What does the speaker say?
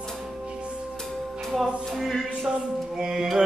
Vad tusan.